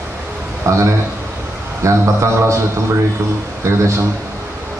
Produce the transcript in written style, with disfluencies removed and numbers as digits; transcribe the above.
അങ്ങനെ ഞാൻ 10ാം ക്ലാസ്സിലെത്തുമ്പോഴേക്കും ഏകദേശം